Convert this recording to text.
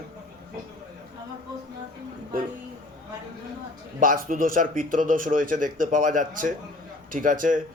বাস্তুদোষ আর পিতৃদোষ রয়েছে দেখতে পাওয়া যাচ্ছে, ঠিক আছে।